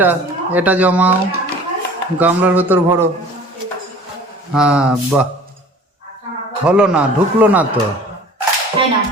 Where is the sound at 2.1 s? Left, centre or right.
Centre.